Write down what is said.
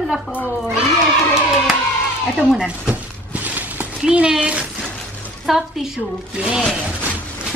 Ako. Yes! Ito muna. Kleenex. Soft tissue. Yeah.